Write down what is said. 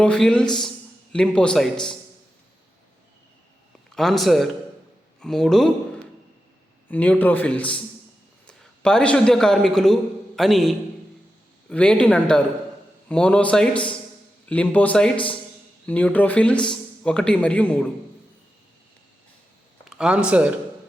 Neutrophils, lymphocytes. Answer 3, neutrophils. పారిశుద్ధ్య కార్మికులు అని వేటినంటారు? Monocytes, lymphocytes, neutrophils, 1 మరియు 3. ఆన్సర్.